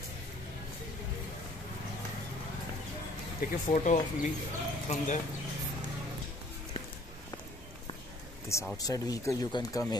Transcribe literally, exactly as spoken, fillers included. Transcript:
Take a photo of me from there. This outside we you can come.